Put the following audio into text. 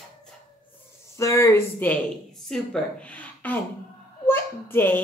Thursday. Super. And what day